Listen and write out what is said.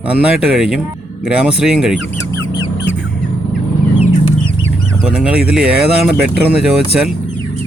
നന്നായിട്ട് കഴിക്കും, ഗ്രാമശ്രീയും കഴിക്കും. അപ്പോൾ നിങ്ങൾ ഇതിൽ ഏതാണ് ബെറ്റർ എന്ന് ചോദിച്ചാൽ